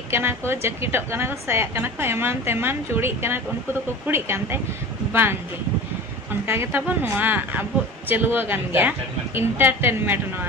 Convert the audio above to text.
ᱠᱟᱱᱟ ᱠᱚ, ᱡᱟᱹᱠᱤᱴᱚᱜ ᱠᱟᱱᱟ ᱠᱚ, ᱥᱟᱭᱟᱜ ᱠᱟᱱᱟ ᱠᱚ, ᱮᱢᱟᱱ ᱛᱮᱢᱟᱱ ᱪᱩᱲᱤᱜ ᱠᱟᱱᱟ ᱠᱚ, ᱩᱱᱠᱩ ᱫᱚᱠᱚ ᱠᱩᱲᱤᱜ ᱠᱟᱱᱛᱮ? ᱵᱟᱝ ᱜᱮ᱾ ᱚᱱᱠᱟ ᱜᱮ ᱛᱟᱵᱚᱱ ᱱᱚᱣᱟ ᱟᱵᱚ ᱪᱟᱹᱞᱩ ᱟᱠᱟᱱ ᱜᱮᱭᱟ ᱮᱱᱴᱟᱨᱴᱮᱱᱢᱮᱱᱴ ᱱᱚᱣᱟ᱾